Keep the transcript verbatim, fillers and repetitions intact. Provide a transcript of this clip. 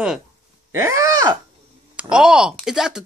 Yeah! Oh, is that the